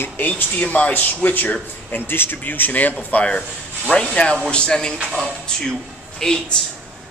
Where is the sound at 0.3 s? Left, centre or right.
Left.